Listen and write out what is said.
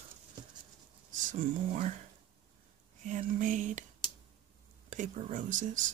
Some more handmade paper roses.